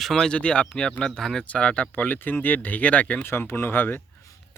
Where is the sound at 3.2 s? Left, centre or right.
Left.